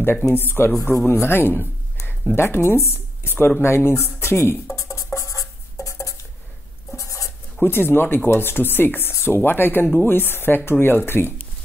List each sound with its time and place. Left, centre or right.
0.0 s speech: left
2.3 s a sound: left
7.0 s writing: left
7.6 s speech: left